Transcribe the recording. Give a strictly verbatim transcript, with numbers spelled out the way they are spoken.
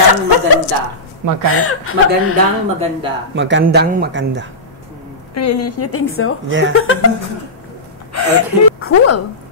Maganda. Makan Magandang maganda. Magandang maganda. Really? You think so? Yeah. Cool.